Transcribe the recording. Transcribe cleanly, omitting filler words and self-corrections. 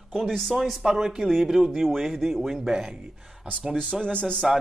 Condições para o equilíbrio de Hardy-Weinberg. As condições necessárias.